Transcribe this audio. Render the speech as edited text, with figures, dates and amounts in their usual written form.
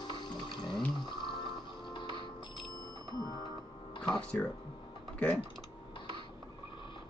Okay. Ooh. Cough syrup. Okay.